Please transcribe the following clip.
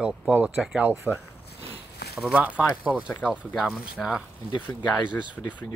Polartec Alpha. I've about 5 Polartec Alpha garments now in different guises for different